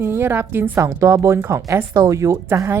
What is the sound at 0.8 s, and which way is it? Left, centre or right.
Speech, right.